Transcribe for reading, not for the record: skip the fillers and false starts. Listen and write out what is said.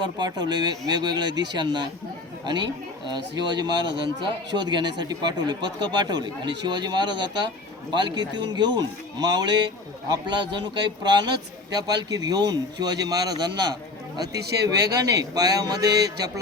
पाठवले वेगवेगळ्या दिशांना आणि शिवाजी महाराजांचा शोध घेण्यासाठी पाठवले, पथकं पाठवले. आणि शिवाजी महाराज आता पालखीतून घेऊन मावळे आपला जणू काही प्राणच त्या पालखीत घेऊन शिवाजी महाराजांना अतिशय वेगाने पायामध्ये चपला.